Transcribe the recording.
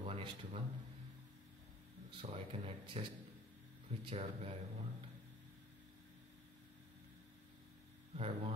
1:1, so I can adjust whichever way I want. I want.